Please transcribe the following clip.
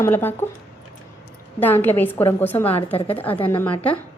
తమలపాకు దాంట్లో వేసుకోవడం కోసం వాడతారు కదా, అదన్నమాట.